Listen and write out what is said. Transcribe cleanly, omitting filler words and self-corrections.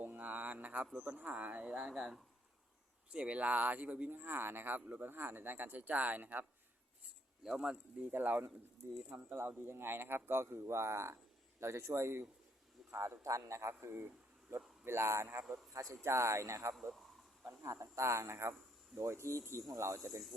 งานนะครับลดปัญหาในด้านการ เสียเวลาที่ไปวิ่งหานะครับลดปัญหาในด้านการใช้จ่ายนะครับ แล้วมาดีกับเราดีทำกับเราดียังไงนะครับ ก็คือว่าเราจะช่วยลูกค้าทุกท่านนะครับ คือลดเวลานะครับลดค่าใช้จ่ายนะครับลดปัญหาต่างๆนะครับ โดยที่ทีมของเราจะเป็นผู้